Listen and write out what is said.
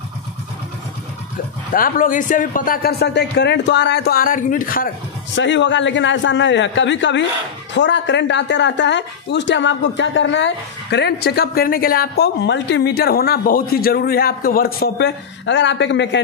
तो आप लोग इससे भी पता कर सकते हैं करंट तो आ रहा है तो RR unit सही होगा, लेकिन ऐसा नहीं है। कभी कभी थोड़ा करंट आते रहता है, तो उस टाइम आपको क्या करना है, करंट चेकअप करने के लिए आपको मल्टीमीटर होना बहुत ही जरूरी है आपके वर्कशॉप पे। अगर आप एक मैकेनिक।